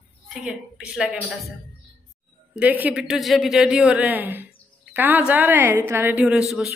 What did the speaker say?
ठीक है, पिछला कैमरा से। देखिए बिट्टू जी अभी रेडी हो रहे हैं। कहाँ जा रहे हैं इतना रेडी हो रहे हैं सुबह?